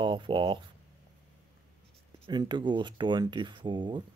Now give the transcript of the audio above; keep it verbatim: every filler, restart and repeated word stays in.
Half of into goes twenty-four.